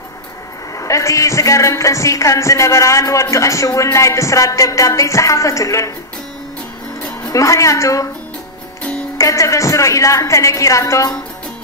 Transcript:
እቲ ዝገርም ጥንሲ ከም ዝነበራ ንወዲ ቀሺ እውን ናይ ብስራት ደብዳቤ ጸሓፈትሉን። ምኽንያቱ ከተበስሮ ኢላ እንተነጊራቶ።